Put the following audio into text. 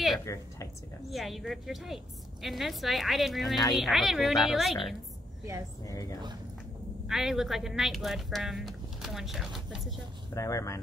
Rip your tights, I guess. Yeah, you ripped your tights. And this way, I didn't ruin any. I didn't ruin any leggings. Yes. There you go. I look like a Nightblood from the one show. What's the show? But I wear mine.